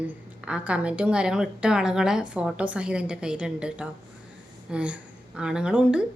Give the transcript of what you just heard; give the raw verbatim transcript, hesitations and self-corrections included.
ആ കമൻറ്റും കാര്യങ്ങളും ഇട്ട ആളുകളെ ഫോട്ടോ സഹിതം എന്റെ കയ്യിലുണ്ട് കേട്ടോ. ആണുങ്ങളും ഉണ്ട്.